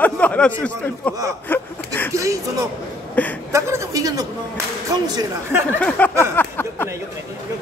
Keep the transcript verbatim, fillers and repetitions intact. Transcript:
何の話してんの。一回そのだからでもいいのかもしれない。よくないよくない。